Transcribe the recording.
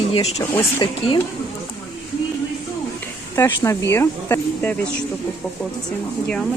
Є ще ось такі. Теж набір, 9 штук у упаковці. Діаметр.